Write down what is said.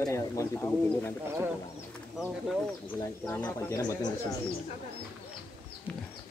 Ya, mohon ditunggu dulu, nanti pasti pulang. Kiranya panjenengan mboten kesusu.